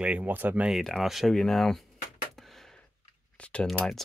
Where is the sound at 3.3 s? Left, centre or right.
Left.